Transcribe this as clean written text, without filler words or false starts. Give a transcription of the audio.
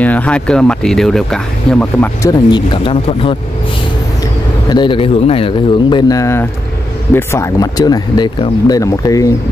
Hai cái mặt thì đều đều cả, nhưng mà cái mặt trước này nhìn cảm giác nó thuận hơn. Đây là cái hướng này là cái hướng bên phải của mặt trước này. Đây là một cái.